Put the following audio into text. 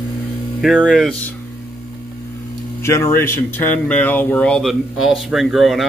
Here is generation 10 male, where all the offspring growing